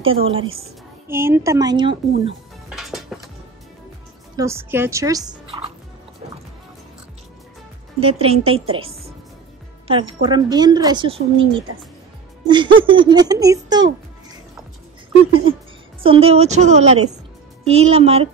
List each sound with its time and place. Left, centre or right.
0.0 s a woman's voice: centre
1.0 s a woman's voice: centre
2.7 s music: centre
4.4 s a woman's voice: centre
8.0 s a woman's voice: right
12.4 s a woman's voice: centre
16.0 s a woman's voice: centre